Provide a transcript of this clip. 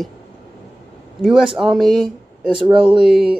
U.S. Army is really